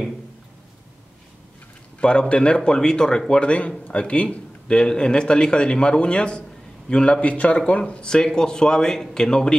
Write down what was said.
Para obtener polvito, recuerden, aquí, en esta lija de limar uñas y un lápiz charcoal seco, suave, que no brille.